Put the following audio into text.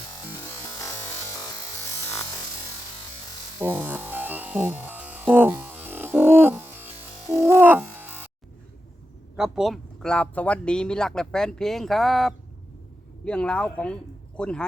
ครับผมกราบสวัสดีมิตรรักและแฟนเพลงครับ เรื่องราวของคนหา